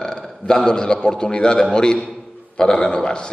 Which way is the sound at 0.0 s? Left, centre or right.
Centre.